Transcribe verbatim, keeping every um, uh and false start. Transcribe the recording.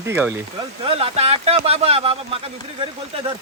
किती गावली? चल चल आता आट बाबा बाबा माका दुसरी घरी खोलतोय धर.